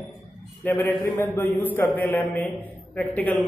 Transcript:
Laboratory में जो use करते हैं लैब में, प्रैक्टिकल।